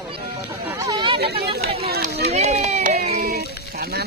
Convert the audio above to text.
Kanan.